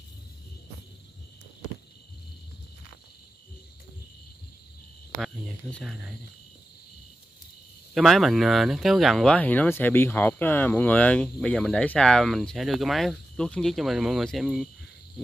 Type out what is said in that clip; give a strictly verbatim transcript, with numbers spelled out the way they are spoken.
Bây giờ kéo xa lại đây. Cái máy mình nó kéo gần quá thì nó sẽ bị hộp đó mọi người ơi. Bây giờ mình để xa, mình sẽ đưa cái máy tuốt xuống dưới cho mình mọi người xem.